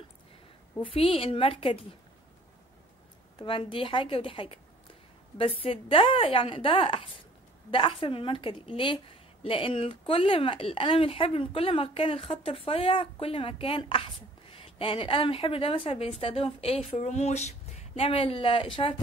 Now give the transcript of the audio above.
وفي الماركة دي. طبعا دي حاجة ودي حاجة، بس ده يعني ده أحسن، ده أحسن من الماركة دي. ليه؟ لأن كل ما القلم الحبر كل ما كان الخط رفيع كل ما كان أحسن. لأن القلم الحبر ده مثلا بنستخدمه في إيه؟ في الرموش، نعمل إشارة.